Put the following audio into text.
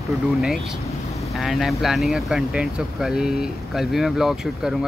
To do next and I am planning a content. So कल भी मैं vlog shoot करूँगा।